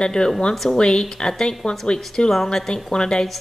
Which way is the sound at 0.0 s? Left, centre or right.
Left.